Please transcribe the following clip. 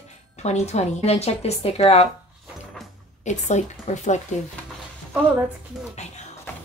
2020. And then check this sticker out. It's like reflective. Oh, that's cute. I know.